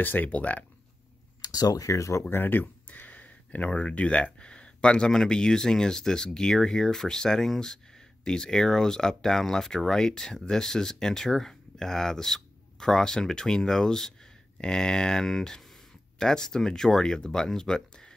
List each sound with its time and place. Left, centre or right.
0.0 s speech: left
1.5 s speech: left
2.2 s speech: left; by 18.1 s centre